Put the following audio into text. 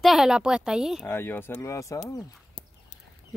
Usted se lo ha puesto allí. Ah, yo se lo he asado.